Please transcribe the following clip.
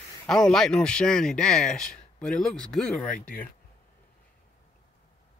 I don't like no shiny dash, but it looks good right there.